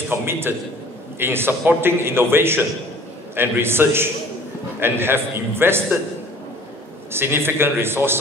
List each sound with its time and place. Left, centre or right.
0.1 s a man's voice: right
7.1 s a man's voice: right